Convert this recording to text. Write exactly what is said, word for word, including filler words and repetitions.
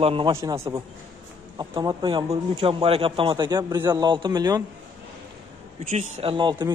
Mashinasi bu. Avtomat ekan, bu lyuk ham bor ekan, avtomat ekan. bir yuz ellik olti million uch yuz ellik olti ming.